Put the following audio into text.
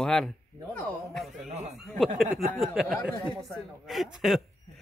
Enojar. No, no vamos a enojar. No vamos a enojar.